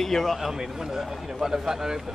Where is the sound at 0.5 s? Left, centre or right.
Right.